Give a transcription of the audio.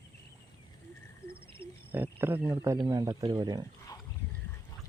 എത്ര എറിഞ്ഞെടുത്താലും വേണ്ടാത്തൊരു പോലെയാണ്.